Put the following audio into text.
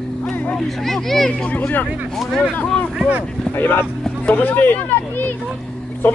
Allez, tu reviens. Allez, Matt, sans jeter.